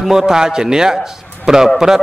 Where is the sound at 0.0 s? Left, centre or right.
Centre.